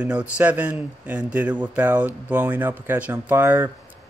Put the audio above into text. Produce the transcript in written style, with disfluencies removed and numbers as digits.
Note 7 and did it without blowing up or catching on fire.